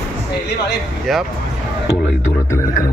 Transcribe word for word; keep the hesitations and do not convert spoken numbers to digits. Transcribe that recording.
Yep. தொலை தூரத்தில் இருக்கிற.